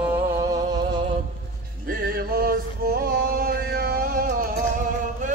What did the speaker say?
Милость Твоя.